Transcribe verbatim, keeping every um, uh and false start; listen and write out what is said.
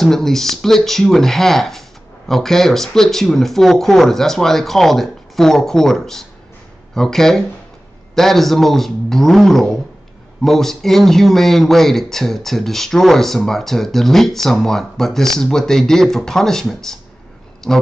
Ultimately split you in half, okay, or split you into four quarters. That's why they called it four quarters, okay? That is the most brutal, most inhumane way to, to, to destroy somebody, to delete someone. But this is what they did for punishments.